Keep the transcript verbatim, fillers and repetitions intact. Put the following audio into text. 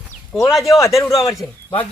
કોળા જેવો અધેર ઉડવા છે.